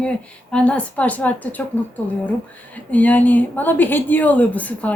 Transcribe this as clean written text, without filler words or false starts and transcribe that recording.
Benden sipariş verdikçe çok mutlu oluyorum. Yani bana bir hediye oluyor bu sipariş.